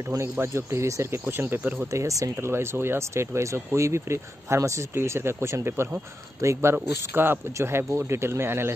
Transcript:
होने के बाद जो प्रीवियस ईयर के क्वेश्चन पेपर होते हैं, सेंट्रल वाइज हो या स्टेट वाइज हो, कोई भी pharmacist previous year का क्वेश्चन पेपर हो, तो एक बार उसका आप जो है वो डिटेल में एनालिसिस।